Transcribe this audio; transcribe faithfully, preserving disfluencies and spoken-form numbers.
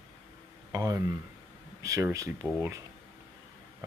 I'm seriously bored.